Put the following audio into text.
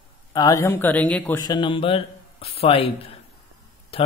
आज हम करेंगे क्वेश्चन नंबर 5।